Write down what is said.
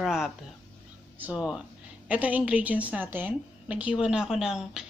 Crab. So, ito yung ingredients natin. Naghiwa na ako ng